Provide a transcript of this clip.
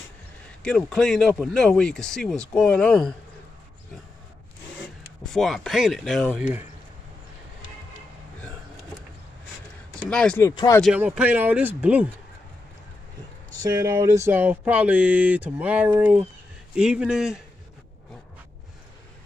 Get them cleaned up enough where you can see what's going on before I paint it down here. It's a nice little project. I'm gonna paint all this blue. Sand all this off probably tomorrow evening.